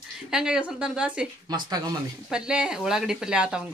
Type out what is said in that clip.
ಹೆಂಗಾಗ್ಯಾವ Sultan dosa? ಮಸ್ತಾಗ mummy. ಪಲ್ಯ ಉಳ್ಳಾಗಡ್ಡಿ ಪಲ್ಯ ಆತವಂಗ.